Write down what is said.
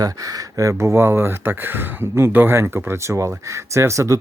Бувало так, ну, довгенько працювали. Це я все до.